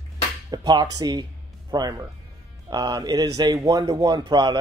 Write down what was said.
Epoxy primer. It is a one-to-one product.